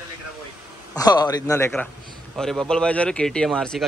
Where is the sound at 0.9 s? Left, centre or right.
Centre.